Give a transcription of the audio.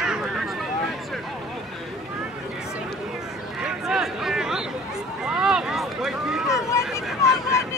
White keeper.